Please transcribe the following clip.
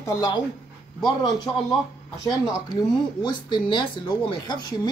طلعوه بره ان شاء الله عشان نأقلموه وسط الناس، اللي هو ما يخافش.